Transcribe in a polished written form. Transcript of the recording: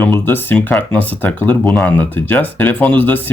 Videomuzda sim kart nasıl takılır bunu anlatacağız. Telefonunuzda sim